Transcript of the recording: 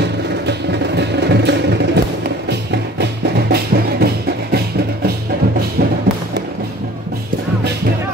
(no speech)